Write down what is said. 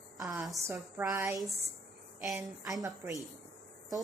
Surprised, and I'm afraid.